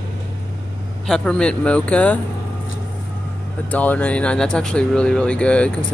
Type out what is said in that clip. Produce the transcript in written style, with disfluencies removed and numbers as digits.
Peppermint mocha, $1.99. That's actually really, really good.